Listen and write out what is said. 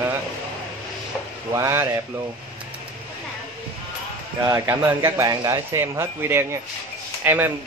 Đó. Quá đẹp luôn. Rồi, cảm ơn các bạn đã xem hết video nha. Em.